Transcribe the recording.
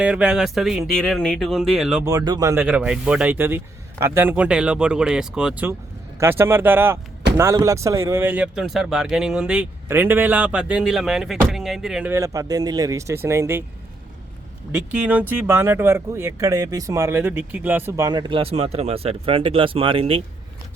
Air bag వస్తుంది. Interior నీట్గా ఉంది. ఎల్లో బోర్డు మన దగ్గర వైట్ బోర్డు అవుతుంది. అద్దనుకుంటే ఎల్లో బోర్డు కూడా వేసుకోవచ్చు. కస్టమర్ ధర 4,20,000 చెప్తుంది సార్, బార్గెనింగ్ ఉంది. 2018లో మ్యానుఫ్యాక్చరింగ్ అయింది, 2018లో రిజిస్ట్రేషన్ అయింది. డిక్కీ నుంచి బానట్ వరకు ఎక్కడ ఏ పీస్ మారలేదు. Dicky glass, bonnet glass మాత్రం, sorry, front glass మారింది.